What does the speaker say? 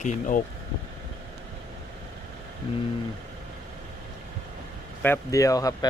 กรีนโอ๊ก แป๊บเดียวครับแป๊บ